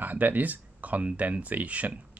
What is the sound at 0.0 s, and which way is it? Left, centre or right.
Speech, right.